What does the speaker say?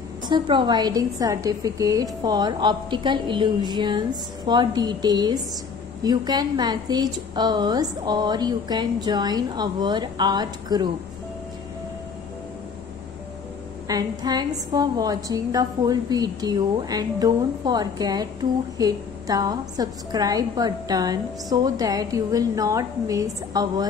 Also providing certificate for optical illusions. For details, you can message us or you can join our art group. And thanks for watching the full video, and don't forget to hit the subscribe button so that you will not miss our